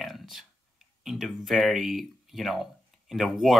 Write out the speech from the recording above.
In the very, you know, in the war.